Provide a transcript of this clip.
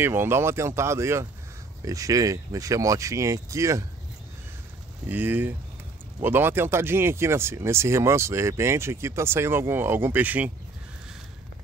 Vamos dar uma tentada aí, ó. Deixei a motinha aqui, ó. E vou dar uma tentadinha aqui nesse remanso. De repente aqui tá saindo algum peixinho.